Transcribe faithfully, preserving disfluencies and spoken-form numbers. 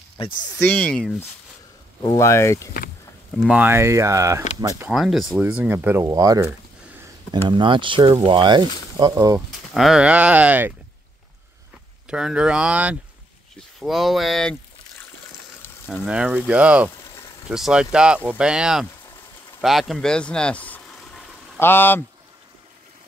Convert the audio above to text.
It seems like my, uh, my pond is losing a bit of water, and I'm not sure why. Uh-oh. All right. Turned her on. She's flowing. And there we go. Just like that. Well, bam. Back in business. Um,